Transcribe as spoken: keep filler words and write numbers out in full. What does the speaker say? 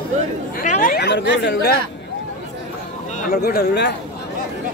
আমার গরুটার উড়া, আমার গরুটার উড়া।